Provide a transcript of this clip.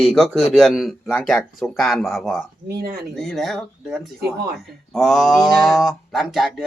ก็คือเดือนหลังจากสงกรานต์บ่ครับพ่อ มีนานี่ นี่แล้วเดือนสิ สิฮอด อ๋อ มีนา หลังจากเดือน